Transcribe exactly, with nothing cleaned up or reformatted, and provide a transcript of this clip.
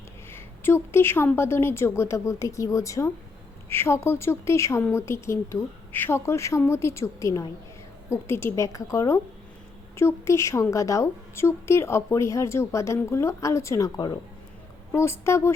চুক্তি সম্পাদনের যোগ্যতা বলতে কী বোঝো? সকল চুক্তি সম্মতি কিন্তু সকল সম্মতি চুক্তি নয়, উক্তিটি ব্যাখ্যা করো। চুক্তির সংজ্ঞা দাও। চুক্তির অপরিহার্য উপাদানগুলো আলোচনা করো। প্রস্তাব ও।